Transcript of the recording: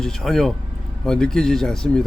전혀 느껴지지 않습니다.